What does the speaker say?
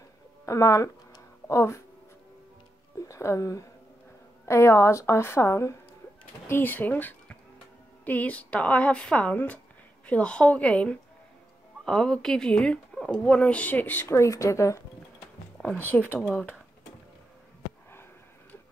Amount of ARs I found, these things, these that I have found through the whole game, I will give you a 106 Gravedigger on Save the World.